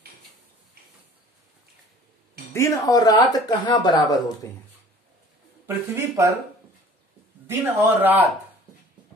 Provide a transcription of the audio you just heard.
दिन और रात कहां बराबर होते हैं? पृथ्वी पर दिन और रात।